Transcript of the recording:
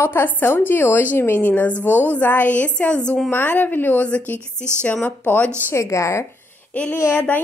Esmaltação de hoje, meninas, vou usar esse azul maravilhoso aqui que se chama Pode Chegar. Ele é da